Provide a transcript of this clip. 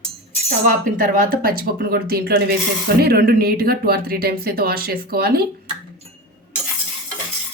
Stove ఆపిన తర్వాత పచ్చిపప్పును కూడా దీంట్లోనే వేసేసుకొని రెండు నీట్గా 2 or 3 times అయితే వాష్ చేసుకోవాలి.